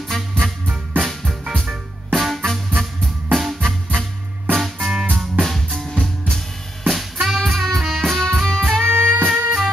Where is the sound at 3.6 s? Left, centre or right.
Centre.